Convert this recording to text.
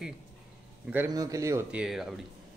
गर्मियों के लिए होती है राबड़ी।